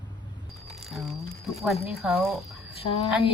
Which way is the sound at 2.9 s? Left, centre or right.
Centre.